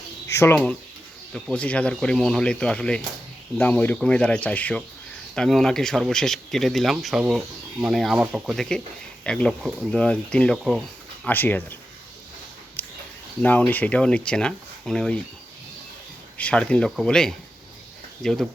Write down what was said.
16 মন, তো 25,000 করে মন হলে তো আসলে দাম ওই রকমই দাঁড়ায় 400। তা আমি ওনাকে সর্বশেষ কেটে দিলাম মানে আমার পক্ষ থেকে 1 লক্ষ 3,80,000। না, উনি সেটাও নিচ্ছে না, উনি ওই 3.5 লক্ষ বলে, যেহেতু।